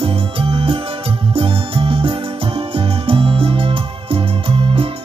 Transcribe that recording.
(no speech)